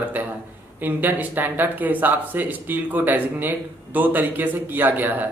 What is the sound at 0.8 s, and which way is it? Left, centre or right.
Speech, right.